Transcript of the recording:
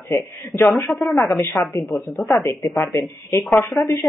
আছে। জনসাধারণ আগামী 7 দিন পর্যন্ত তা দেখতে পারবেন। এই খসড়া বিষয়ে।